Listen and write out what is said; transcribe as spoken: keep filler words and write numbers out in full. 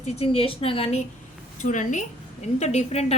Stitching చేసినా కానీ చూడండి ఎంత డిఫరెంట్.